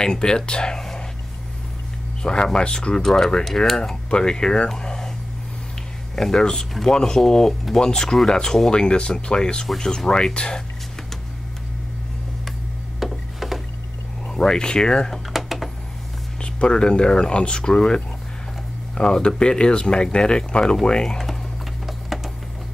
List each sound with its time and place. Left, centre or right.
0.0 s speech: centre
2.2 s speech: left
3.0 s speech: centre
3.9 s speech: centre
4.6 s a sound: centre
6.1 s speech: centre
13.0 s a sound: centre
14.2 s speech: centre
15.3 s computer keyboard: centre
16.3 s speech: left
21.8 s a sound: centre